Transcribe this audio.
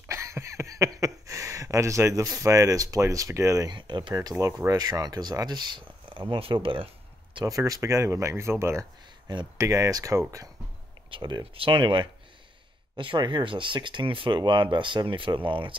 I just ate the fattest plate of spaghetti up here at the local restaurant because I want to feel better. So I figured spaghetti would make me feel better. And a big ass Coke. That's what I did. So anyway, this right here is a 16 foot wide by 70 foot long. It's